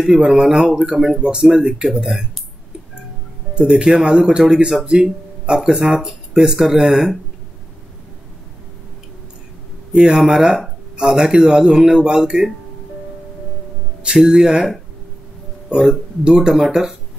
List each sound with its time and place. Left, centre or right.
0.3 s speech: centre
3.5 s speech: centre
9.9 s speech: centre
14.0 s speech: centre
15.7 s speech: centre